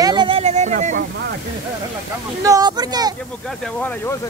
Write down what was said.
Dele, dele, dele, dele. Una palmada que agarrar la cama. No, porque... Hay que buscarse a vos a la Yose.